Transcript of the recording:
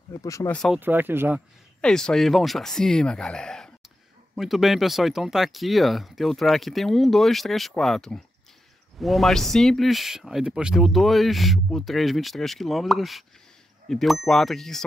Depois começar o trekking já. É isso aí, vamos pra cima, galera. Muito bem, pessoal, então tá aqui, ó. Tem o trek, tem 1, 2, 3, 4. Um é o mais simples, aí depois tem o 2, o 3, 23 km. E tem o 4 aqui, que são